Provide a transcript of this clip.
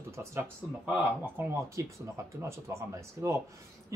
っと脱落するのか、まあ、このままキープするのかっていうのはちょっとわかんないですけど、